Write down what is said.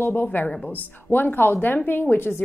Global variables. One called damping, which is